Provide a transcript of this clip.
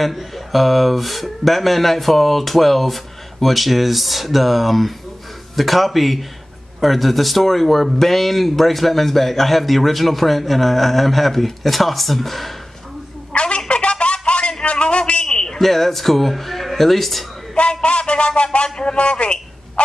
Of Batman Knightfall 12, which is the copy or the story where Bane breaks Batman's back. I have the original print, and I'm happy. It's awesome. At least they got that part into the movie. Yeah, that's cool. At least. Thank God they got that part into the movie.